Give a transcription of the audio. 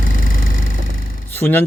수년